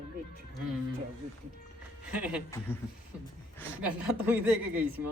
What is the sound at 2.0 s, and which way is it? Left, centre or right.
Speech, centre.